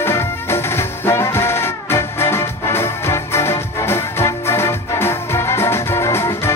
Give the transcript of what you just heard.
(no speech)